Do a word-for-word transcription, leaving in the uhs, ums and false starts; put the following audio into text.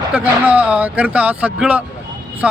करणं करता सगळं.